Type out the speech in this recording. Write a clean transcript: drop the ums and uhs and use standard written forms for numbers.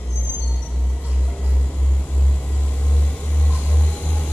(no speech)